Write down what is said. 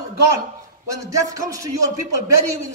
Gone, when the death comes to you and people bury you in